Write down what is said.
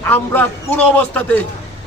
আমরা কোনো অবস্থাতেই।